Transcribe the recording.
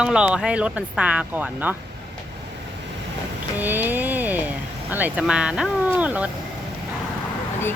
ต้องรอให้รถมันซาก่อนเนาะ โอเค เมื่อไหร่จะมาเนาะรถ สวัสดี